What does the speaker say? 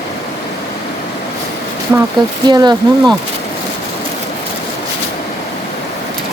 Mà cái kia là nó nọ.